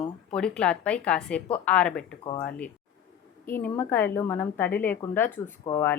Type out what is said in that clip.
పొడి క్లాత్పై కాసేపు ఆరబెట్టుకోవాలి. ఈ నిమ్మకాయలు మనం తడి లేకుండా చూసుకోవాలి.